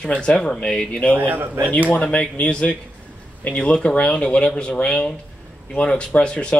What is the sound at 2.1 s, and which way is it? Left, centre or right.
Speech, left.